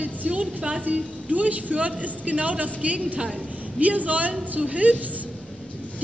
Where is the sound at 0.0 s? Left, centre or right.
Right.